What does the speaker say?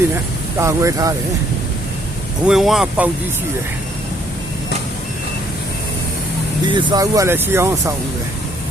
နဲ့ကာကွယ်ထားတယ်။အဝင်ဝအပေါက်ကြီးရှိတယ်။ဒီအဆောက်အဦကလည်းရှေးဟောင်းအဆောက်အဦပဲ။